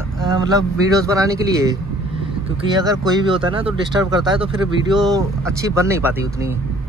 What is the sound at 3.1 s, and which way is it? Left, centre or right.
Speech, centre.